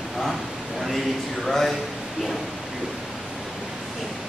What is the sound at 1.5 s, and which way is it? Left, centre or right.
Speech, centre.